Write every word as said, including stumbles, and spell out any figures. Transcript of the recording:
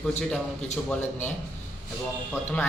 Deposit এবং কিছু বলেদ নিয়ে এবং প্রথমে।